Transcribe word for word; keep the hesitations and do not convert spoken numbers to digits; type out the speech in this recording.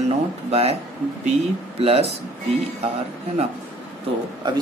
Naught by B plus B R, है ना। तो अब।